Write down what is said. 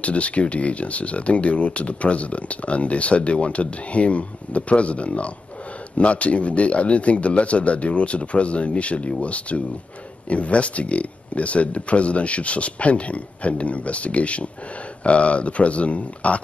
To the security agencies. I think they wrote to the president and they said they wanted him, the president now, not to, I didn't think the letter that they wrote to the president initially was to investigate. They said the president should suspend him pending investigation. The president asked.